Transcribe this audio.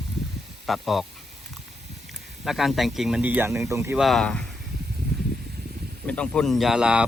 ตัดออก และการแต่งกิ่งมันดีอย่างหนึ่งตรงที่ว่า ไม่ต้องพ่นยาลา